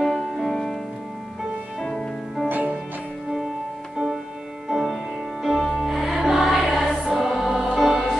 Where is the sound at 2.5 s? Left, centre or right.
Right.